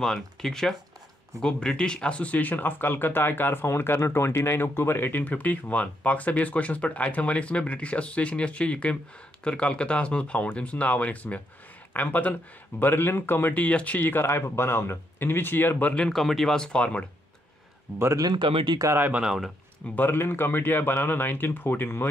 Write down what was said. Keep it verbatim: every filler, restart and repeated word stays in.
One, ठीक। गो British association of Calcutta आय कर found कर twenty nine October eighteen fifty one। पक सा बेस क्वेश्चन पे अतन वन मे ब्रिटिश एसोसिएशन यस यह कम कर कलकत्ताहस मज फाउंड, तम सुंद नाव वन मे। अम पतन बर्लिन कमिटी यस यह कर आय बनावन, in which year Berlin Committee was formed? Berlin Committee कर आय बनावन? बर्लिन कमिटी आय बनावन नाइनटीन फोर्टीन।